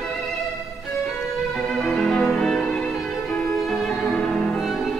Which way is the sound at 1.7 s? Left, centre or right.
Centre.